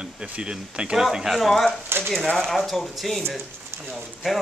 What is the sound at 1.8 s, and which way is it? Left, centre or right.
Speech, right.